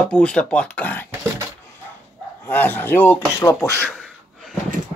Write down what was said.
Puszta patkány. Ez az jó kis lapos.